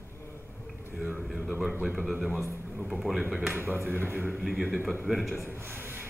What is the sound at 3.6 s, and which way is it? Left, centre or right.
Speech, right.